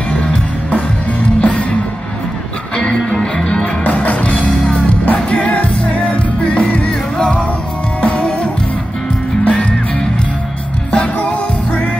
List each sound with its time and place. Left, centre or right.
1.4 s music: left
2.8 s music: left
3.8 s music: left
9.5 s music: left
11.1 s music: left